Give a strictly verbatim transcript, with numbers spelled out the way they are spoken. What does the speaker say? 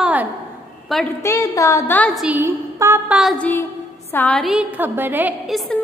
पढ़ते दादाजी पापा जी, सारी खबरें इसमें।